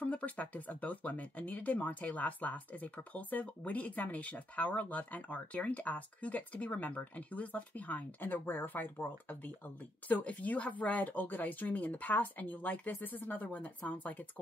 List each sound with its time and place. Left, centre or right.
0.0 s speech: left